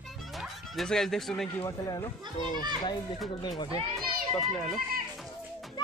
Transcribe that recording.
जैसे गाइस देख सकते हैं कि वहाँ चले आलो, तो गाइस देख सकते हैं वहाँ से सब चले आलो।